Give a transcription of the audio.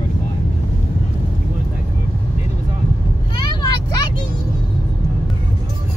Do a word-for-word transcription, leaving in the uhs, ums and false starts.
You weren't that good. Neither was I. Hey, my daddy.